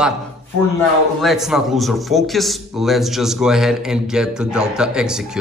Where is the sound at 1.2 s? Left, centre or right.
Centre.